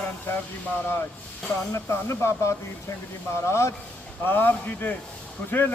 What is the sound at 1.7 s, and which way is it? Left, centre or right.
Speech, left.